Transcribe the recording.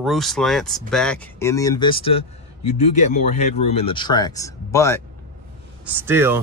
Roof slants back in the Envista. You do get more headroom in the tracks, but still,